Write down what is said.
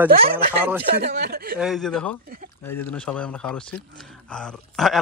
সবাই খাওয়ার হচ্ছে, এই যে দেখো, এই যে সবাই আমরা খাওয়ার হচ্ছি। আর।